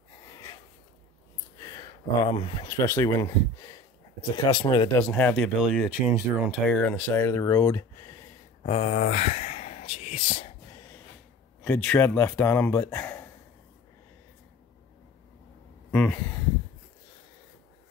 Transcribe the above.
Especially when it's a customer that doesn't have the ability to change their own tire on the side of the road. Jeez. Good tread left on them, but.